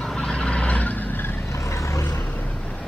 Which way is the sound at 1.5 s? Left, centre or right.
Left.